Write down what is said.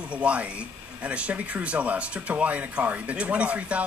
Hawaii and a Chevy Cruze LS. Trip to Hawaii in a car. You bid 23,000.